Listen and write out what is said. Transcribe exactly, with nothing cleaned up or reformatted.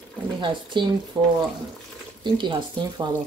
And it has steamed for, I think it has steamed for about.